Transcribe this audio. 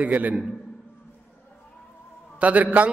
গেলেন। তাদের।